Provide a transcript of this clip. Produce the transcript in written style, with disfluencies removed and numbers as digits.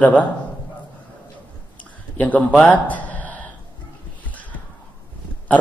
Berapa? Yang keempat,